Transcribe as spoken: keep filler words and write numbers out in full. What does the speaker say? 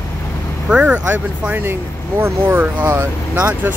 Prayer, I've been finding more and more, uh, not just